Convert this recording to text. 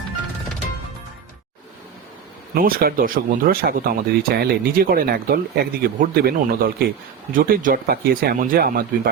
নমস্কার দর্শক বন্ধুরা, স্বাগত আমাদের এই চ্যানেলে। নিজে করেন একদল, একদিকে ভোট দেবেন অন্য দলকে। জোটের জট পাকিয়েছে এমন যে আম আদমি।